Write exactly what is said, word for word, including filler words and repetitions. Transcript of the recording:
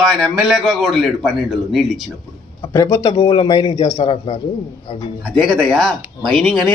ఆయన ఎమ్మెల్యేగా కూడా లేడు పన్నెండులో నీళ్ళు ఇచ్చినప్పుడు. ప్రభుత్వ భూముల్లో మైనింగ్ చేస్తారంటున్నారు అది. అదే కదయ్యా మైనింగ్ అనేది.